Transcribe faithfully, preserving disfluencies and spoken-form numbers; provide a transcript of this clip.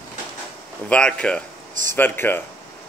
Vodka, Svedka.